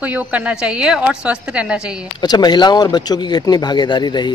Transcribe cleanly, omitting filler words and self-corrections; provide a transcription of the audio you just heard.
को योग करना चाहिए और स्वस्थ रहना चाहिए। अच्छा, महिलाओं और बच्चों की कितनी भागीदारी रही?